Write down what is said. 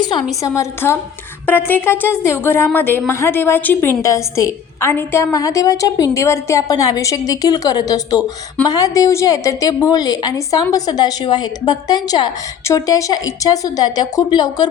स्वामी समर्थ. प्रत्येकाच्याच देवघरामध्ये महादेवाची पिंड असते आणि त्या महादेवाच्या पिंडीवरती आपण अभिषेक देखील करत असतो. महादेव जे आहेत तर ते भोले आणि सांब सदाशिव आहेत. भक्तांच्या छोट्याशा इच्छासुद्धा त्या खूप लवकर.